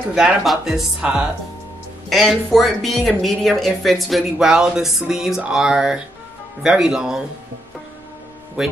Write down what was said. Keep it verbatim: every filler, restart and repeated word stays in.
That about this top. And for it being a medium, it fits really well. The sleeves are very long, which